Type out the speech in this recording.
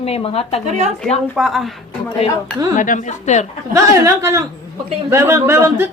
May manghatag ng isda. Yung paa. Okay. Madam Esther. Ba lang kanang bawang bawang.